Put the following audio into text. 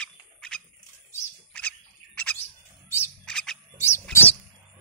(no speech)